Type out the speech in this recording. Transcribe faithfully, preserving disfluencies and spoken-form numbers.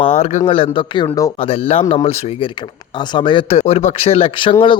മാർഗങ്ങൾ എന്തൊക്കെയുണ്ടോ അതെല്ലാം നമ്മൾ സ്വീകരിക്കണം. ആ സമയത്ത് ഒരു പക്ഷേ ലക്ഷങ്ങൾ.